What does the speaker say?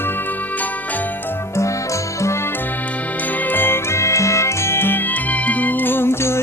ดวงใจ